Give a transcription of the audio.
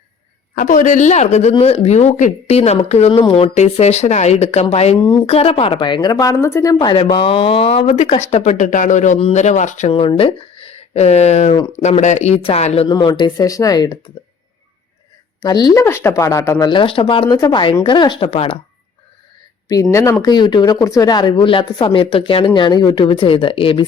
അപ്പോൾ എല്ലാവർക്കും ഇതൊന്ന് വ്യൂ കിട്ടി നമുക്കിതൊന്ന് മോണിറ്റൈസേഷൻ ആയി എടുക്കാൻ ഭയങ്കര പാടാ. ഭയങ്കര പാടെന്ന് വെച്ചാൽ ഞാൻ പരമാവധി കഷ്ടപ്പെട്ടിട്ടാണ് ഒരു 1.5 വർഷം കൊണ്ട് നമ്മുടെ ഈ ചാനലൊന്ന് മോണിറ്റൈസേഷൻ ആയി എടുത്തത്. നല്ല കഷ്ടപ്പാടാട്ടോ. നല്ല കഷ്ടപ്പാടെന്ന് വെച്ചാൽ ഭയങ്കര കഷ്ടപ്പാടാ. പിന്നെ നമുക്ക് യൂട്യൂബിനെ കുറിച്ച് ഒരു അറിവില്ലാത്ത സമയത്തൊക്കെയാണ് ഞാൻ യൂട്യൂബ് ചെയ്തത്. AB.